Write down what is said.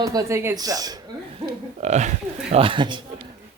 고생했어. 아.